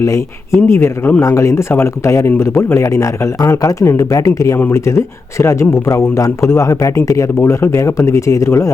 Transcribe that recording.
இந்திய வீரர்களும் நாங்கள் எந்த சவாலுக்கும் தயார் என்பது போல் விளையாடினார்கள். ஆனால் களத்தில் நின்று பேட்டிங் தெரியாமல் முடித்தது சிராஜும் பும்ராவும் தான். பொதுவாக பேட்டிங் தெரியாத பவுலர்கள் வேகப்பந்து வீச்சை எதிர்கொள்ள